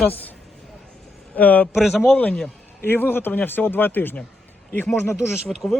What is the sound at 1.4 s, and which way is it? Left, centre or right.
A man's voice, centre.